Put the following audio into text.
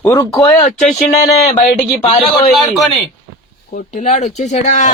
ఉరుక్కోయి వచ్చేసిండు ఆయన బయటికి పారిపోయి. కొట్లాడుకొని. కొట్టిలాడు వచ్చేసాడా?